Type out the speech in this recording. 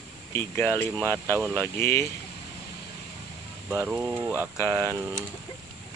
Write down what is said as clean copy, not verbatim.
3-5 tahun lagi baru akan.